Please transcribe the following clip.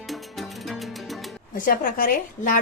अशा प्रकारे लाडू.